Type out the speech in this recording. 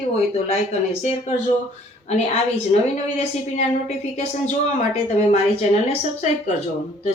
હોય તો લાઈક અને શેર કરજો અને આવી જ નવી નવી રેસીપીના નોટિફિકેશન જોવા માટે તમે મારી ચેનલને સબસ્ક્રાઈબ કરજો. તો.